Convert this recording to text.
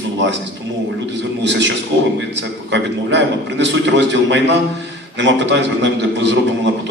Власність. Тому люди звернулися частково, ми це поки відмовляємо. Принесуть розділ майна, нема питань, звернемо, зробимо на поточний.